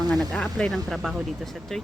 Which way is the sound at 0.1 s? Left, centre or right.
Centre.